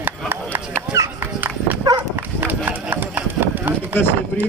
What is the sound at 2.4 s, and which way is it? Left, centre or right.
Clip-clop, right.